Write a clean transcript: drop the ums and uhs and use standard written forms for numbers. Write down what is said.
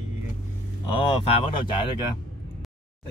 Ồ, phà bắt đầu chạy rồi kìa.